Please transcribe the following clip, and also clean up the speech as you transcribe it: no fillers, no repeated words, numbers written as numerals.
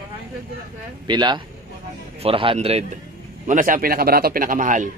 Pila? 400. Muna siya ang pinakabarato, pinakamahal.